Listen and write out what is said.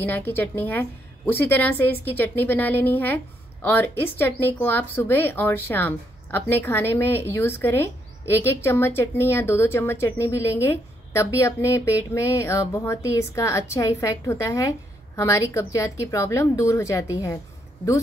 की चटनी है, उसी तरह से इसकी चटनी बना लेनी है। और इस चटनी को आप सुबह और शाम अपने खाने में यूज़ करें। एक एक चम्मच चटनी या दो दो चम्मच चटनी भी लेंगे तब भी अपने पेट में बहुत ही इसका अच्छा इफेक्ट होता है, हमारी कब्जियत की प्रॉब्लम दूर हो जाती है।